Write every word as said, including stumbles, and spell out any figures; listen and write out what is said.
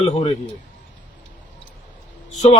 ہو رہی ہے۔ سو۔